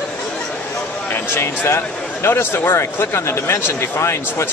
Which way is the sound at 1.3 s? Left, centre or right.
Left.